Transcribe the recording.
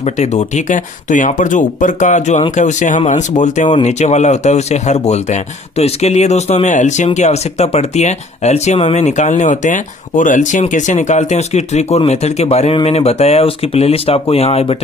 बटे 2, ठीक है। तो यहाँ पर जो ऊपर का जो अंक है उसे हम अंश बोलते हैं और नीचे वाला होता है उसे हर बोलते हैं। तो इसके लिए दोस्तों हमें एलसीएम की आवश्यकता पड़ती है। एलसीएम हमें निकालने होते हैं और एलसीएम कैसे निकालते हैं उसकी ट्रिक और मेथड के बारे में मैंने बताया है। उसकी प्लेलिस्ट आपको यहाँ आई बटन।